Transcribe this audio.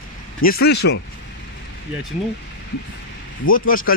Не слышу. Я тянул. Вот ваш